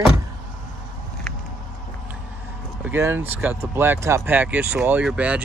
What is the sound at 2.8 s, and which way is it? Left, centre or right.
Speech, centre.